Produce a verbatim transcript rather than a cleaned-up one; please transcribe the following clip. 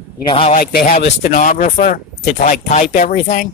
You know how like they have a stenographer to like type everything?